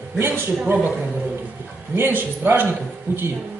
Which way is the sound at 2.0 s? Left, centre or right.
Right.